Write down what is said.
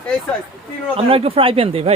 এই সাইজ। আমরা একটু ফ্রাই প্যান দিই ভাই।